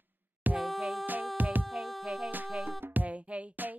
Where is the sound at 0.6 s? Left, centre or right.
Centre.